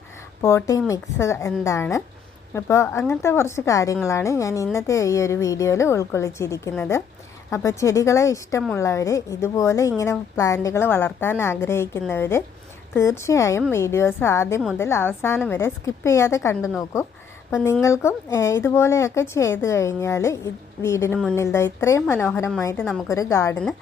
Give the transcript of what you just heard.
Potting mix എന്താണ്, അപ്പോൾ അങ്ങനത്തെ കുറച്ച് കാര്യങ്ങളാണ് ഞാൻ ഇന്നത്തെ ഈ ഒരു വീഡിയോയിൽ ഉൾക്കൊള്ളിച്ചിരിക്കുന്നത്. അപ്പോൾ ചെടികളെ ഇഷ്ടമുള്ളവർ, ഇതുപോലെ ഇങ്ങനെ പ്ലാന്റുകൾ വളർത്താൻ ആഗ്രഹിക്കുന്നവർ തീർച്ചയായും വീഡിയോസ് ആദ്യം മുതൽ അവസാനം വരെ സ്കിപ്പ് ചെയ്യാതെ കണ്ടു നോക്കൂ. അപ്പോൾ നിങ്ങൾക്കും ഇതുപോലെയൊക്കെ ചെയ്ത് കഴിഞ്ഞാൽ വീടിന് മുന്നിൽ ഇത്രയും മനോഹരമായിട്ട് നമുക്കൊരു ഗാർഡന്.